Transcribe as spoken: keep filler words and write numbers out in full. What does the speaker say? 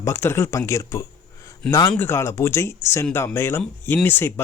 பக்தர்கள் பங்கேற்பு. நான்கு கால பூஜை, செண்டா மேளம், இன்னிசை.